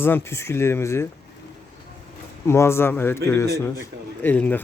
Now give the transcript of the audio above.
Muazzam püsküllerimizi muazzam, evet, görüyorsunuz. Elinde.